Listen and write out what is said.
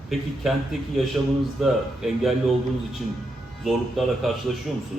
Peki kentteki yaşamınızda engelli olduğunuz için zorluklarla karşılaşıyor musunuz?